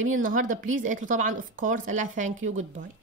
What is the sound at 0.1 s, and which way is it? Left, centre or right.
Speech, right.